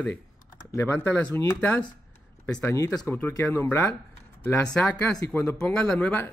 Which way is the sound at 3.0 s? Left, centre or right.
Centre.